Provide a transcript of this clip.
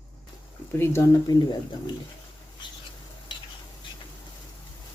ఇప్పుడు ఈ దొన్నపిండి వేద్దామండి.